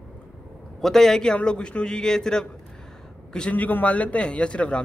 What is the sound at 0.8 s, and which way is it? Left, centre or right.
A man's voice, centre.